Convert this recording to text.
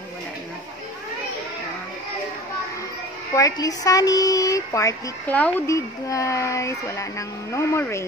Wala na. Partly sunny, partly cloudy, guys. Wala nang no more rain.